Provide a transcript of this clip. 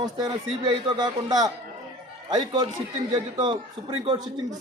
సంస్థ అయిన సిబిఐతో కాకుండా high court sitting జడ్జితో, supreme court sitting.